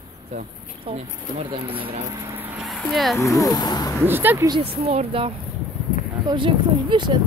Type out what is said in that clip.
Co? To. Nie, mordę mi nagrał. Nie, tu. Już tak już jest morda. To, że ktoś wyszedł.